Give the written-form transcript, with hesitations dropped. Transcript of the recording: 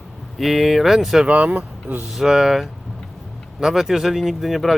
I ręczę Wam, że nawet jeżeli nigdy nie braliście